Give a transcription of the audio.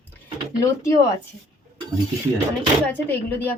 লতিও আছে, অনেক কিছুই আছে। অনেক কিছু আছে। তো এগুলো দিয়ে।